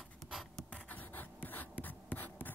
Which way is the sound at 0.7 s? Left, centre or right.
Centre.